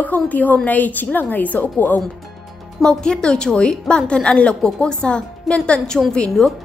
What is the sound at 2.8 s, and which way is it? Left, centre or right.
A woman's voice, centre.